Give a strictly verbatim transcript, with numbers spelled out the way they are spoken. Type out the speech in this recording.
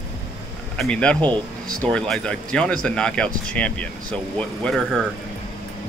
I mean, that whole storyline, like, Deonna's the Knockouts champion. So what, what are her...